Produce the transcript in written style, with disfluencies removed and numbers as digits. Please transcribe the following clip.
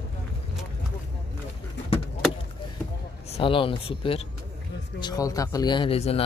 Saloni super. Chihol taqilgan, rezina.